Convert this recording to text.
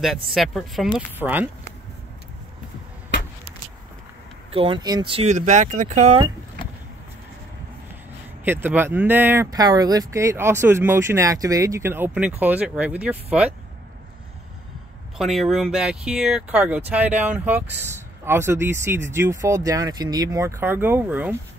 That's separate from the front. Going into the back of the car. Hit the button there. Power liftgate also is motion activated. You can open and close it right with your foot. Plenty of room back here. Cargo tie down hooks. Also, these seats do fold down if you need more cargo room.